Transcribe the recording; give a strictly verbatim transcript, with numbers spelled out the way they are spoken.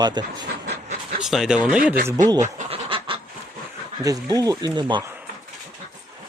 Не знаю, де воно є, десь було. Десь було і нема.